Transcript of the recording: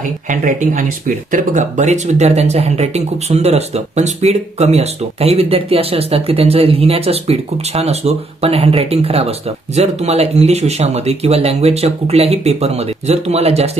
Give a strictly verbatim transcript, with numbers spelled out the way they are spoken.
आहे हँडरायटिंग आणि स्पीड. तर बघा, बरेच विद्यार्थ्यांचं हँडरायटिंग खूप सुंदर असतं पण स्पीड कमी असतो. काही विद्यार्थी असे असतात की त्यांचा लिहिण्याचा स्पीड खूप छान असतो पण हँडरायटिंग खराब असतं. जर तुम्हाला इंग्लिश विषयामध्ये किंवा लँग्वेजच्या कुठल्याही पेपरमध्ये जर तुम्हाला जास्तीत